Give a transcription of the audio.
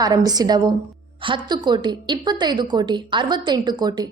ಆರಂಭಿಸಿದವು. 10 ಕೋಟಿ, 25 ಕೋಟಿ, 68 ಕೋಟಿ.